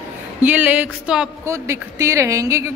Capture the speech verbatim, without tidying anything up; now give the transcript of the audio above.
ये लेक्स तो आपको दिखती रहेंगी।